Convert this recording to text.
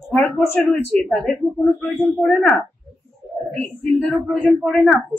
ভারতবর্ষে রয়েছে তাদেরও কোনো প্রয়োজন পড়ে না, উকিলদেরও প্রয়োজন পড়ে না।